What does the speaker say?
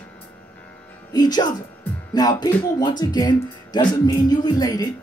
Each other. Now, people, once again, doesn't mean you're related.